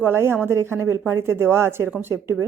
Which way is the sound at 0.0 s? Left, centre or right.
Right.